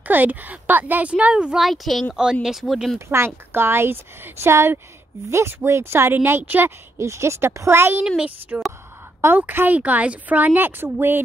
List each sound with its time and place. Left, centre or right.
0.0 s a woman's voice: right
1.6 s speech: centre
3.1 s a woman's voice: right
7.0 s a woman's voice: right
8.5 s a woman's voice: right